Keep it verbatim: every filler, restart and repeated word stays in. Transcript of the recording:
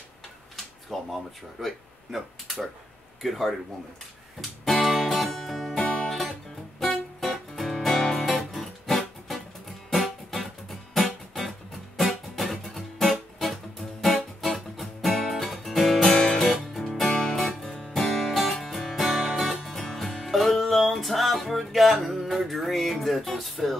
It's called Mama Tried. Wait, no, sorry. Good-Hearted Woman. A long time forgotten, her dream that just fell.